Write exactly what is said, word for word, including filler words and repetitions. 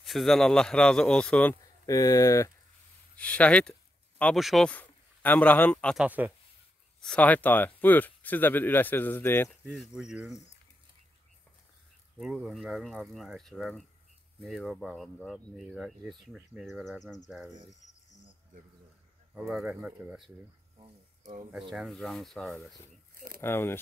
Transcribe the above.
Sizdən Allah razı olsun. Ee, Şəhid Abuşov Əmrahın atası Sahib dayı. Buyur, siz də bir ürək sözünüzü deyin. Biz bugün Ulu Öndərin adına əkilən meyvə bağında meyvə, yetişmiş meyvələrdən dəririk. Allah rəhmət eləsin. Əkənin canını sağ eləsin. Amin.